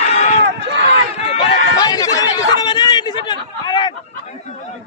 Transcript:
ভাই, নিচে নামেন, নিচে নামেন, এই, নিচে নামেন।